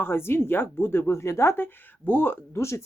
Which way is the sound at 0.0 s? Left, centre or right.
Left.